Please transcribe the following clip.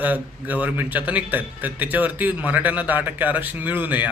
गव्हर्नमेंटच्या आता निघत आहेत, तर त्याच्यावरती मराठ्यांना 10% आरक्षण मिळू नये.